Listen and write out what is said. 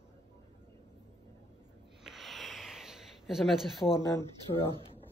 Jag tar med telefonen, tror jag.